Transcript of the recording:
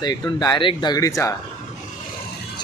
तर इथून डायरेक्ट दगडी चाळ.